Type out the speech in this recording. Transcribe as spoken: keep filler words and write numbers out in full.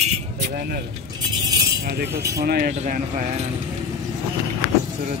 ڈیزائنر۔ آ دیکھو، سوہنا جیہا ڈیزائن پایا ایہناں نے، خوبصورت۔